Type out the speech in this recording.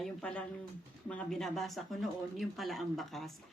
Yung palang mga binabasa ko noon, yung pala ang bakas.